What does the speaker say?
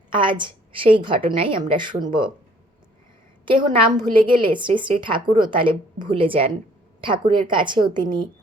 আজ সেই ঘটনাই আমরা শুনব। কেহ নাম ভুলে গেলে শ্রী শ্রী ঠাকুরও তালে ভুলে যান। ঠাকুরের কাছেও তিনি